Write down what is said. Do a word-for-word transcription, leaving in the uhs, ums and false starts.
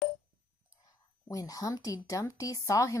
When Humpty Dumpty saw him.